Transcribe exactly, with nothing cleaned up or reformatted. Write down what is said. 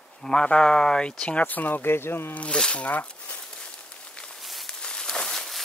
まだいちがつの下旬ですが。